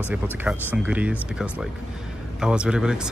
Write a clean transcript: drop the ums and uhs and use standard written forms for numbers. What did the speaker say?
Was able to catch some goodies because like I was really, really excited.